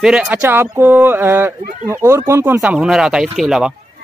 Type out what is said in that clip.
फिर अच्छा, आपको और कौन कौन सा हुनर आता है इसके अलावा?